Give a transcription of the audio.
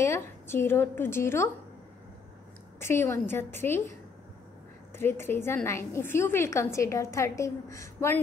Here 0 to 0, 3 1 ja 3, 3 3 ja 9. If you will consider 31.